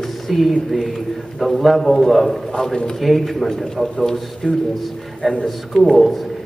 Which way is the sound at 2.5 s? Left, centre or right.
Centre.